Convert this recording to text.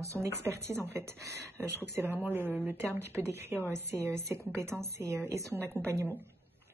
expertise en fait. Je trouve que c'est vraiment le terme qui peut décrire ses compétences et son accompagnement.